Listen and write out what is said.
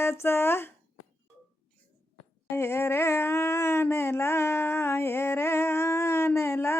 हेर आणला, हेर आणला.